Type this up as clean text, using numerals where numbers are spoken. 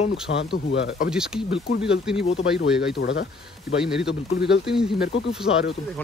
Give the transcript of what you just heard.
नुकसान तो हुआ है। अब जिसकी बिल्कुल भी गलती नहीं वो तो भाई रोएगा ही थोड़ा सा कि भाई मेरी तो बिल्कुल भी गलती नहीं थी, मेरे को क्यों फंसा रहे हो तुम। देखो।